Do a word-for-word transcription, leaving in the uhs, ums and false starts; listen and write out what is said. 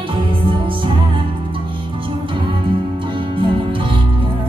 So shy, you're right, yeah.